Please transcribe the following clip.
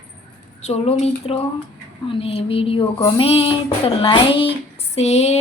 ચલો મિત્રો, અને વિડીયો ગમે તો લાઈક, શેર.